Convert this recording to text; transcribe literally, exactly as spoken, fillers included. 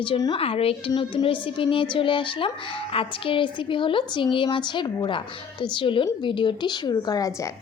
জন্য আরও একটি নতুন রেসিপি নিয়ে চলে আসলাম। আজকের রেসিপি হলো চিংড়ি মাছের বড়া। তো চলুন ভিডিওটি শুরু করা যাক।